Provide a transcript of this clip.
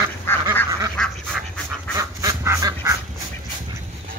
(no speech)